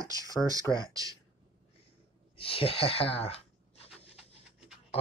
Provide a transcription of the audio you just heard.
First scratch. Yeah.